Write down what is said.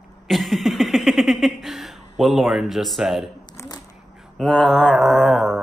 What Lauren just said.